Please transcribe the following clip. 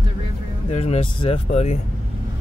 The river. There's Mrs. F, buddy.